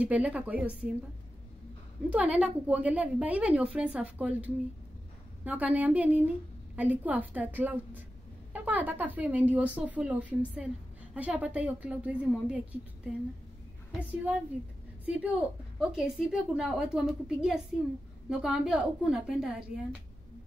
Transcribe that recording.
Jipeleka kwa hiyo simba. Mtu anaenda kukuongelea vibaya. Even your friends have called me na wakaniambia nini, alikuwa after clout, alikuwa anataka fame and he was so full of himself. Ashapata hiyo clout, huwezi mwambia kitu tena. Yes, you have it. Si pia, okay, si pia kuna watu wamekupigia simu na ukamwambia huku unapenda Ariana.